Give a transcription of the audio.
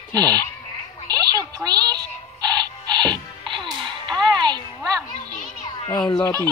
티노. Tissue, please. I love you. I love you.